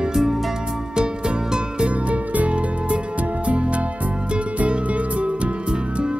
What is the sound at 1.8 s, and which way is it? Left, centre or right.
Music, right.